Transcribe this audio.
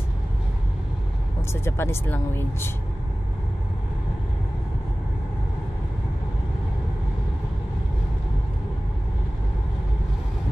Kung sa Japanese language.